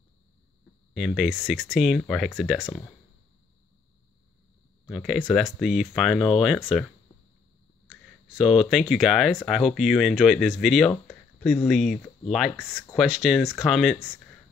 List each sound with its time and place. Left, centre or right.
0.9 s speech: centre
4.8 s speech: centre
7.9 s speech: centre